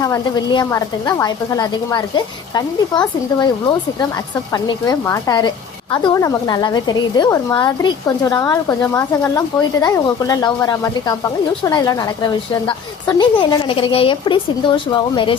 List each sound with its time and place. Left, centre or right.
0.0 s a woman's voice: centre
4.5 s a woman's voice: centre